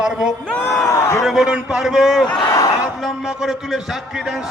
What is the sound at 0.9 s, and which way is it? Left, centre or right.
Speech, left.